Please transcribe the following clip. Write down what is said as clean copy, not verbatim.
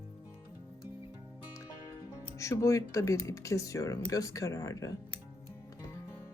Şu boyutta bir ip kesiyorum. Göz kararı.